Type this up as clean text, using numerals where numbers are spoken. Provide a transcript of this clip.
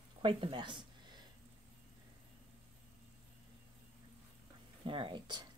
Quite the mess. All right.